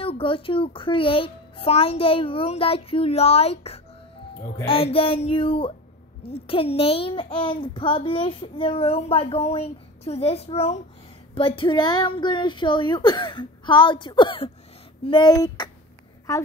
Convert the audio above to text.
Go to create, find a room that you like. Okay. And then you can name and publish the room by going to this room. But today I'm going to show you how to make.